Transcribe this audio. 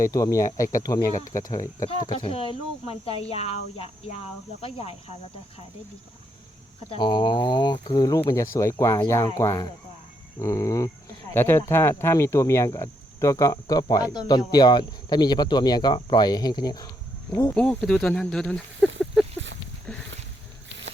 ตัวเมียไอ้กระตัวเมียกับกระเทยกระ ถ้ากระเทย กระเทยลูกมันจะยาวยาวแล้วก็ใหญ่ค่ะ เราจะขายได้ดีกว่าเขาจะ อ๋อ คือลูกมันจะสวยกว่ายาวกว่า ใช่สวยกว่า อืม จะขาย แต่ถ้า ได้ราค ถ้ามีตัวเมียก็ตัวก็ปล่อย เอาตัวเมีย ต้นเดียว ถ้ามีเฉพาะตัวเมียก็ปล่อยให้เขาเนี่ยโอ้โอ้ไปดูตัวนั้นดูตัวนั้น